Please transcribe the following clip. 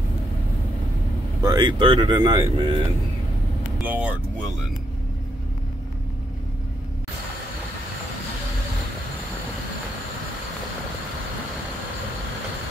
About 8:30 tonight, man. Lord willing.